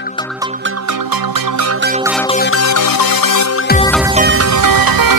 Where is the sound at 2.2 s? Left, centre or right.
Centre.